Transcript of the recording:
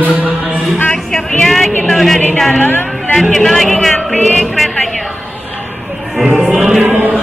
Akhirnya kita udah di dalam dan kita lagi ngantri keretanya.